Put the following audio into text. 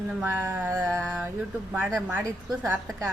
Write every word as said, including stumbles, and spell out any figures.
YouTube ಮಾಡ ಮಾಡಿದ್ದಕ್ಕೂ ಸಾರ್ಥಕ.